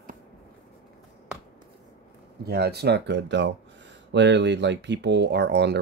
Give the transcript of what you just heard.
Yeah, it's not good though. Literally, like, people are on their